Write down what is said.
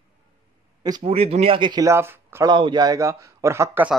इस पूरी दुनिया के खिलाफ खड़ा हो जाएगा और हक का साथ।